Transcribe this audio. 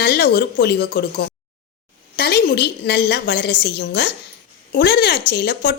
நல்ல ஒரு பொலிவை கொடுக்கும். தலைமுடி நல்லா வளர செய்யுங்க. உலர் திராட்சையில்.